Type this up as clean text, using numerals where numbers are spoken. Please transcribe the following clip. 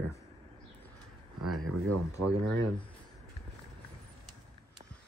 All right, here we go. I'm plugging her in.